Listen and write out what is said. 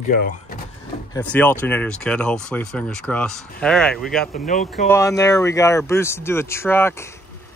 Go. If the alternator's good, hopefully, fingers crossed. All right, we got the NOCO on there. We got our boosted to the truck.